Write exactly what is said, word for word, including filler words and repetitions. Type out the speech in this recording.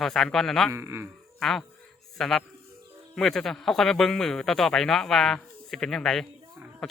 ข้าวสารก่อนแล้วเนาะ อืมอืม เอาสำหรับ มือเขาค่อยมาเบิ่งมือต่อๆไปเนาะว่าสิเป็นจังได